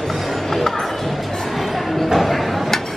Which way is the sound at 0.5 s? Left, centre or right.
Centre.